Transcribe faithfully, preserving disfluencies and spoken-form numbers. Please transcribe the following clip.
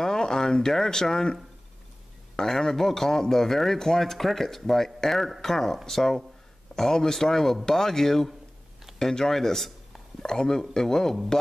Hello, I'm Derek Sean. I have a book called The Very Quiet Cricket by Eric Carle. So I hope this story will bug you. Enjoy this. I hope it, it will bug.